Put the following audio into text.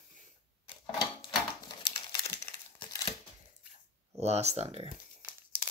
Lost Thunder.